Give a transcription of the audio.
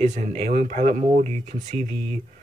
Is in A-Wing pilot mode. You can see the